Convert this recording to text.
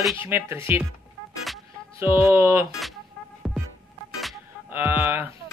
Acknowledgement receipt. So,